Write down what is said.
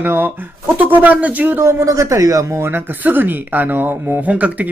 男版の柔道物語はもうなんかすぐに、もう本格的。